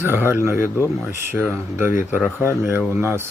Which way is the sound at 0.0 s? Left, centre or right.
Right.